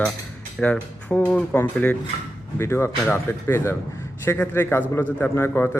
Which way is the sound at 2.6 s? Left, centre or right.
Left.